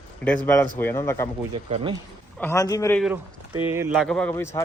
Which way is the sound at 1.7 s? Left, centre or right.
Centre.